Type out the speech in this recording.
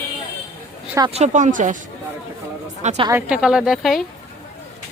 750। আচ্ছা, আরেকটা কালার দেখাই।